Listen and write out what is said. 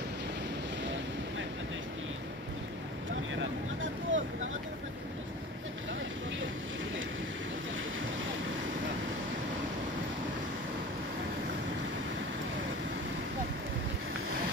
Nu mai plătești. Era.